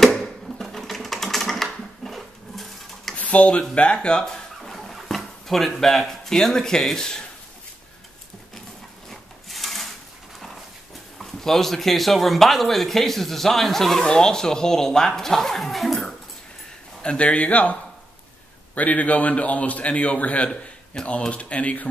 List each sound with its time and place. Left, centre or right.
0.0 s typing: centre
3.2 s a man's voice: left
4.6 s a sound: centre
5.8 s speech: centre
9.1 s rub: centre
11.1 s a man's voice: centre
17.0 s a man's voice: left
18.8 s a man's voice: left